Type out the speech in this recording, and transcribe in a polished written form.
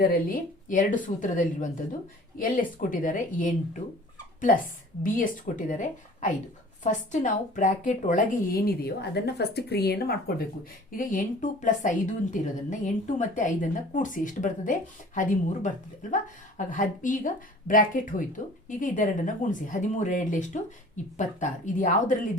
ಇದರಲ್ಲಿ ಎರಡು ಸೂತ್ರದಲ್ಲಿರುವಂಥದ್ದು. ಎಲ್ ಎಷ್ಟು ಕೊಟ್ಟಿದ್ದಾರೆ? 8. ಪ್ಲಸ್ ಬಿ ಎಷ್ಟು ಕೊಟ್ಟಿದ್ದಾರೆ? 5. ಫಸ್ಟ್ ನಾವು ಬ್ರ್ಯಾಕೆಟ್ ಒಳಗೆ ಏನಿದೆಯೋ ಅದನ್ನು ಫಸ್ಟ್ ಕ್ರಿಯೆಯನ್ನು ಮಾಡ್ಕೊಳ್ಬೇಕು. ಈಗ 8 ಪ್ಲಸ್ 5 ಅಂತ ಇರೋದನ್ನು 8 ಮತ್ತು 5ನ್ನು ಕೂಡಿಸಿ ಎಷ್ಟು ಬರ್ತದೆ? 13 ಬರ್ತದೆ ಅಲ್ವಾ? ಆಗ ಈಗ ಬ್ರ್ಯಾಕೆಟ್ ಹೋಯಿತು. ಈಗ ಇದೆರಡನ್ನು ಗುಣಿಸಿ. 13 ಎರಡಲ್ಲಿ ಎಷ್ಟು? 26. ಇದು ಯಾವುದರಲ್ಲಿ?